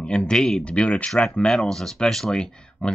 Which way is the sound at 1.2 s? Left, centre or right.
Centre.